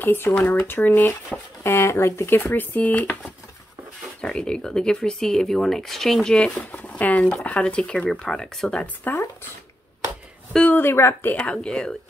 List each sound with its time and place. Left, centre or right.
0.0 s speech: left
1.6 s speech: left
4.2 s speech: centre
6.5 s speech: left; by 8.8 s centre
9.1 s speech: left
10.7 s speech: left
11.5 s speech: centre